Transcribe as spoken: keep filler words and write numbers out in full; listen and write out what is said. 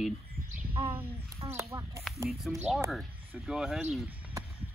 Um, uh, water. Need some water. So go ahead and